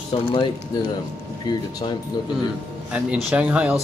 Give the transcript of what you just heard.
Sunlight in a period of time, no can do. And in Shanghai also.